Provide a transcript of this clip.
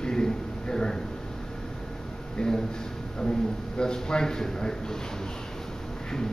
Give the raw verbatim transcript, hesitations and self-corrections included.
Feeding herring. And, I mean, that's plankton, right, which is huge.